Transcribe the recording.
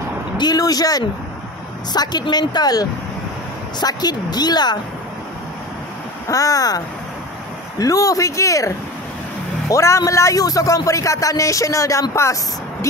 Delusion, sakit mental, sakit gila. Ha. Lu fikir orang Melayu sokong Perikatan Nasional dan PAS.